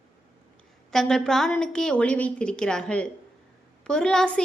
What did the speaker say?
தங்கள் பிராணனுக்கே ஒளி வைத்திருக்கிறார்கள். பொருளாசை.